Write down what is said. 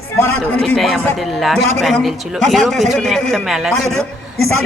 তো এটাই আমাদের লাস্ট প্যান্ডেল ছিল। এরও পেছনে একটা মেলা ছিল।